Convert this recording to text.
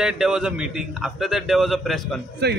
That there was a meeting, after that there was a press conference.